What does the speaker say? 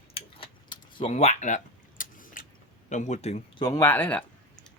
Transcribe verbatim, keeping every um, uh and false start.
สวงหวะแล้ว ลองพูดถึงสวงหวะเลยล่ะ